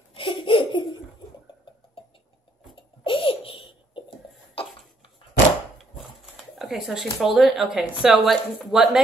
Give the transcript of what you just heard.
Okay, so she folded it. Okay, so what